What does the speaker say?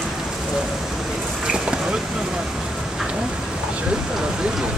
Schön,